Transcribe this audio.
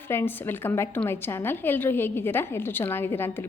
Friends, welcome back to my channel. ಎಲ್ಲರೂ ಹೇಗಿದ್ದೀರಾ? ಎಲ್ಲರೂ ಚೆನ್ನಾಗಿದ್ದೀರಾ ಅಂತ.